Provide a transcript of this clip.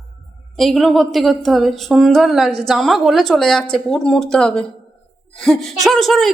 এইগুলো ভর্তি করতে হবে। সুন্দর লাগছে, জামা গলে চলে যাচ্ছে, পুট মুড়তে হবে। সরো সরো।